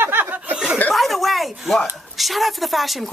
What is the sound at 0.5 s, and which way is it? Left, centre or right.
Chuckle, centre.